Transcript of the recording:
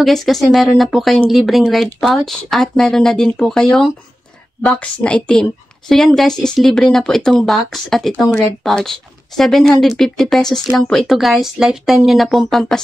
Guys, kasi meron na po kayong libreng red pouch at meron na din po kayong box na itim. So yan guys is libre na po itong box at itong red pouch. 750 pesos lang po ito guys. Lifetime nyo na pong pampas.